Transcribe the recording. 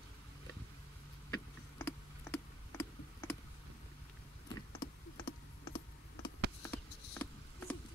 (no speech)